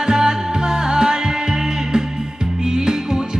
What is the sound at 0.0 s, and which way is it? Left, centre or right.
Music, centre.